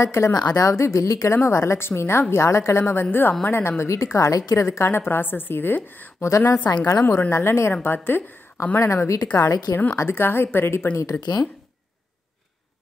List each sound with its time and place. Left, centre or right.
0.0 s a woman's voice: left
1.0 s speech: left
1.3 s a woman's voice: left
2.8 s a woman's voice: left
4.6 s a woman's voice: left
6.2 s a woman's voice: left
6.7 s a woman's voice: left
7.1 s a woman's voice: left
7.8 s a woman's voice: left
8.7 s a woman's voice: left
10.0 s a woman's voice: left
11.0 s speech: left